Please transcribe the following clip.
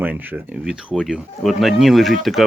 Менше відходів. От на дні лежить така.